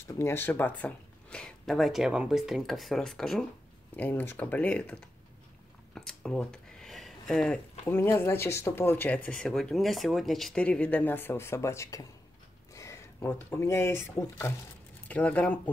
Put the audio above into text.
Чтобы не ошибаться. Давайте я вам быстренько все расскажу. Я немножко болею тут. Вот. У меня, значит, что получается сегодня? У меня сегодня 4 вида мяса у собачки. Вот. У меня есть утка. Килограмм.